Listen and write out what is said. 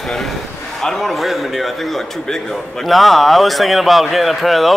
I don't want to wear them in here. I think they're like too big though. Like, nah, I was thinking about getting a pair of